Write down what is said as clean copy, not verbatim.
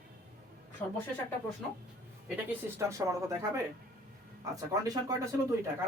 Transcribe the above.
সর্বশেষ একটা প্রশ্ন, এটা কি সিস্টেম সমানতা দেখাবে? আচ্ছা, কন্ডিশন কয়টা ছিল? দুইটা।